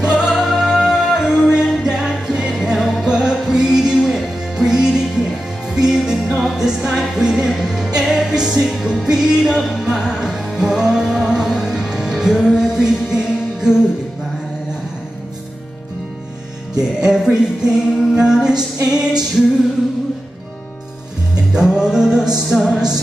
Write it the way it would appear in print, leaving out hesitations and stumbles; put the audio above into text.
And I can't help but breathe you in, breathe again, feeling all this life within every single beat of my heart. You're everything good in my life. Yeah, everything honest and true. And all of the stars.